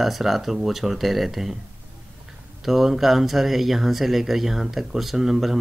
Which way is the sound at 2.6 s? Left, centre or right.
Centre.